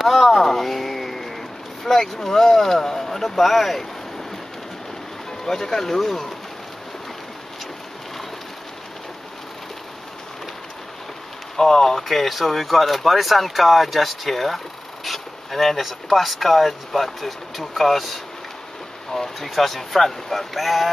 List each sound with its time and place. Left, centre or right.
0.0 s a sound: centre
0.3 s vehicle: centre
1.9 s speech: centre
3.2 s speech: centre
5.4 s speech: centre
11.5 s speech: centre
12.0 s speech: centre